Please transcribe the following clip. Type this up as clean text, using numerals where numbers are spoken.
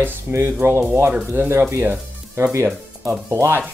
Smooth rolling water, but then there'll be a blotch.